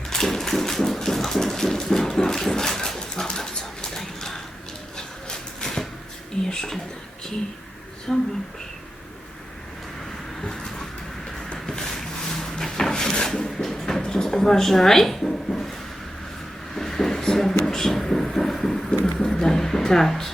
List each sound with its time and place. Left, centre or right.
0.1 s a sound: centre
6.4 s speech: centre
8.1 s speech: centre
10.4 s vehicle: centre
11.5 s wood: centre
16.7 s speech: centre